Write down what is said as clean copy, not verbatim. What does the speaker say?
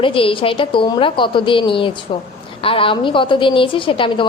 যে এই শাড়িটা তোমরা কত দিয়ে নিয়েছো আর আমি কত দিয়ে নিয়েছি সেটা আমি তোমার।